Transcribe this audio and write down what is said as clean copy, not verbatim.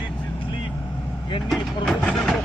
चिंचली यांनी प्रदूषण.